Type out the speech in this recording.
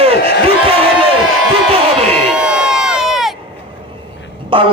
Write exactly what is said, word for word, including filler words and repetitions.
দিতে হবে, দিতে হবে।